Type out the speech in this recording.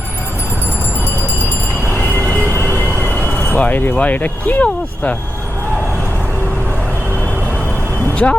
ভাই রে ভাই, এটা কি অবস্থা! যা।